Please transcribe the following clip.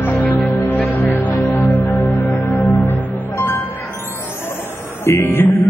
You.